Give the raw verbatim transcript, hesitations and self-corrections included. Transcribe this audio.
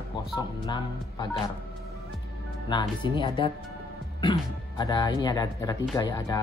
nol enam pagar. Nah, di sini ada ada ini ada ada tiga ya, ada.